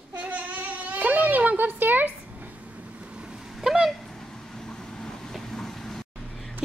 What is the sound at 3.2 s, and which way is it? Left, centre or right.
Vehicle, centre.